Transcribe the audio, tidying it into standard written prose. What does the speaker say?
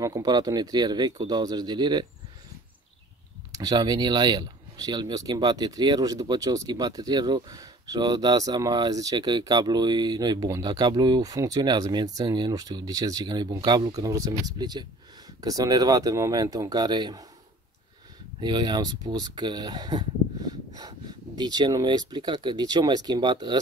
Am cumpărat un etrier vechi cu 20 de lire și am venit la el. Și el mi-a schimbat etrierul și după ce a schimbat etrierul și-a dat seama, zice că cablul nu-i bun, dar cablul funcționează, mie ține, nu știu de ce zice că nu-i bun cablul, că nu vreau să-mi explice, că s-a enervat în momentul în care eu i-am spus că de ce nu mi-a explicat, că de ce au mai schimbat.